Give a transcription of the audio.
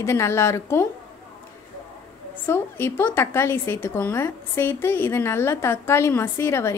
இது நல்லாயிருக்கும். ஸோ இப்போது தக்காளி சேர்த்துக்கோங்க. சேர்த்து இது நல்லா தக்காளி மசிகிற வரைக்கும்.